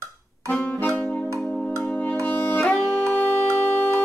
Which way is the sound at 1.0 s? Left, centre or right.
Centre.